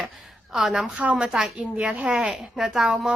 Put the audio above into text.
นำเข้ามาจากอินเดียแท้นะเจ้า